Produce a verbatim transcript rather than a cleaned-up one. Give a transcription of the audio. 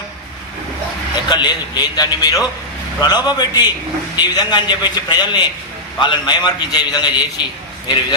ఎక్కడ లేదు. లేని దాన్ని మీరు ప్రలోభ పెట్టి ఈ విధంగా అని చెప్పేసి ప్రజల్ని వాళ్ళని మైమర్పించే విధంగా చేసి మీరు ఈ విధంగా.